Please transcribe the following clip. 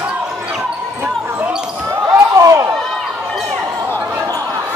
Bravo!